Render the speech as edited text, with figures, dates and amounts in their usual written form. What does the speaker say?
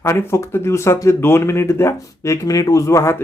आणि फक्त दिवसातले 2 मिनिट द्या. 1 मिनिट उजवा हात.